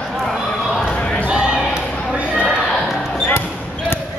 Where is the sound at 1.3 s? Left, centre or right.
Centre.